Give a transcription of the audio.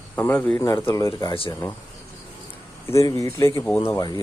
നമ്മുടെ വീടിനടുത്തുള്ള ഒരു കാഴ്ചയാണ്. ഇതൊരു വീട്ടിലേക്ക് പോകുന്ന വഴി.